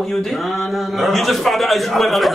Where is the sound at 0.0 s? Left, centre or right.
Centre.